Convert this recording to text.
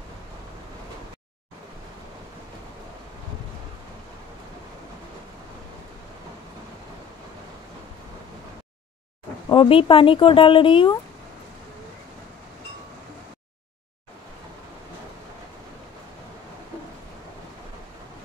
अभी पानी को डाल रही हूँ।